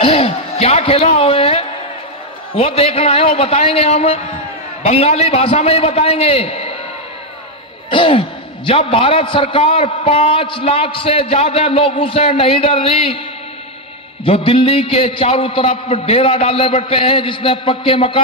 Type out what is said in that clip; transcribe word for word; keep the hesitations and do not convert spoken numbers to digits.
क्या खेला हुए है वो देखना है, वो बताएंगे हम, बंगाली भाषा में ही बताएंगे। जब भारत सरकार पांच लाख से ज्यादा लोगों से नहीं डर रही, जो दिल्ली के चारों तरफ डेरा डाले बैठे हैं, जिसने पक्के मकान।